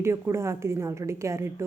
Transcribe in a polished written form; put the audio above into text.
Video ಕೂಡ ಹಾಕಿದ್ದೀನಿ already carrot.